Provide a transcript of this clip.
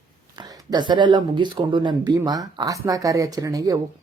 ದಸರಾ ಎಲ್ಲ ಮುಗಿಸ್ಕೊಂಡು ನಮ್ಮ ಭೀಮಾ ಹಾಸನ ಕಾರ್ಯಾಚರಣೆಗೆ ಹೋಗ್ತಾ.